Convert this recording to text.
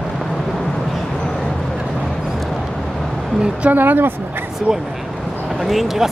めっちゃ並んでますね。すごいね。やっぱ人気が。